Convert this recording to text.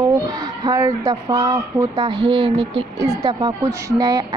हर दफ़ा होता है, लेकिन इस दफ़ा कुछ नए।